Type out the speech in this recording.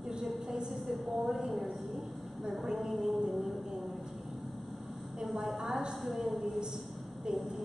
It replaces the old energy by bringing in the new energy. And by us doing this, the